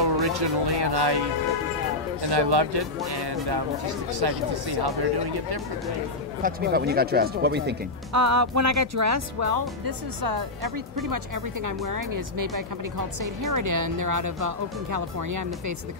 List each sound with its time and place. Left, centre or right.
0.3 s speech: right
2.2 s speech: right
6.4 s speech: right
8.1 s speech: right